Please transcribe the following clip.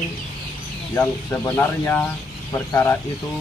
Yang sebenarnya perkara itu.